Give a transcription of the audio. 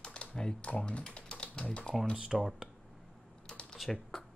Icons dot check.